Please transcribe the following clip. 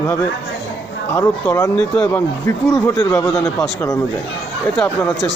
কীভাবে আরও ত্বরান্বিত এবং বিপুল ভোটের ব্যবধানে পাশ করানো যায়, এটা আপনারা চেষ্টা।